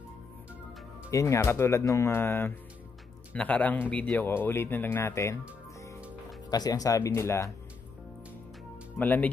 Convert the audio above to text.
Yun nga, katulad nung nakaraang video ko, ulitin lang natin. Kasi ang sabi nila, malamig.